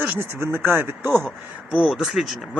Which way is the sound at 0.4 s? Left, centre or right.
Right.